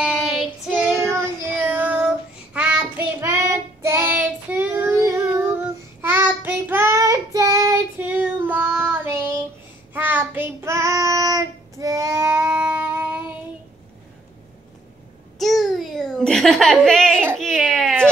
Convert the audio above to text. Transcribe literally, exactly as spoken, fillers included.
To you. Happy birthday to you. Happy birthday to Mommy. Happy birthday to you. Thank you.